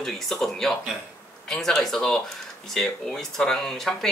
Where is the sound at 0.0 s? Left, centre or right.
Centre.